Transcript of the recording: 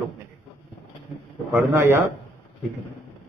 मिलेगा। तो पढ़ना या सीखना।